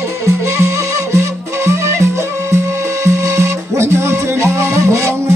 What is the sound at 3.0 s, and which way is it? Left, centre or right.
Music, right.